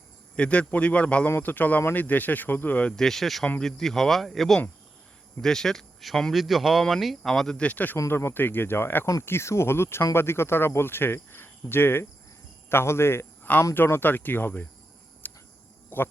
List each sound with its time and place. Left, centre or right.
0.3 s speech: centre
7.5 s speech: centre
15.2 s insect: left
15.9 s speech: left